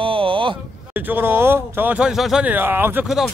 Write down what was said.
이쪽으로 천천히 천천히. 야, 엄청 크다.